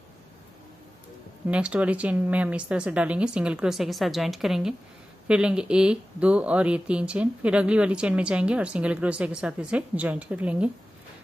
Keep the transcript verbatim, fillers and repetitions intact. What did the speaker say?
Next वाली chain में हम इस तरह से डालेंगे, सिंगल क्रोशिया के साथ ज्वाइंट करेंगे, फिर लेंगे एक, दो और ये तीन चेन, फिर अगली वाली चेन में जाएंगे और सिंगल क्रोशिया के साथ इसे ज्वाइंट कर लेंगे।